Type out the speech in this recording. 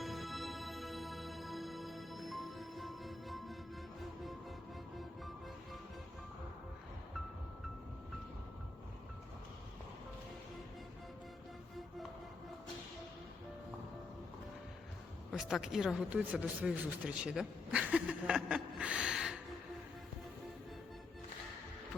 Ось так Іра готується до своїх зустрічей, да?